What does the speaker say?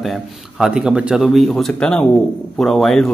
है। हाथी का बच्चा तो भी हो सकता है ना, वो पूरा वाइल्ड हो।